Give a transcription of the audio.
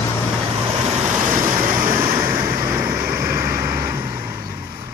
(no speech)